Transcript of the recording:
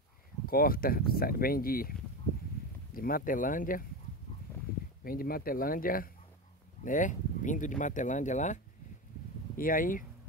Corta, vem de Matelândia, vem de Matelândia, né? Vindo de Matelândia lá. E aí.